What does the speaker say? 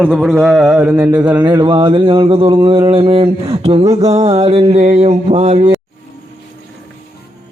പ്രകാരം നിന്റെ കരുണയുടെ വാതിൽ ഞങ്ങൾക്ക് തുറന്നു തരണമേ. ചുങ്കക്കാരന്റെയും ഭാവി.